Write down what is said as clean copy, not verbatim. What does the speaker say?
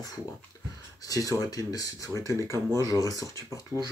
Fous. Hein. Si ça aurait été qu'à moi, j'aurais sorti partout.